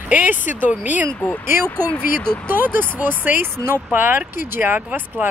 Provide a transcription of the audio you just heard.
Esse domingo eu convido todos vocês no Parque de Águas Claras.